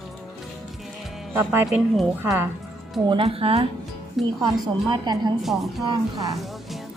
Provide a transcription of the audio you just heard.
ต่อไปเป็นหูค่ะ หูนะคะ มีความสมมาตรกันทั้งสองข้างค่ะ